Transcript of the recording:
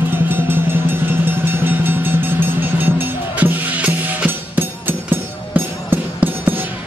(no speech)